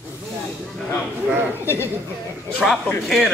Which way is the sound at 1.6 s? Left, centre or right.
Left.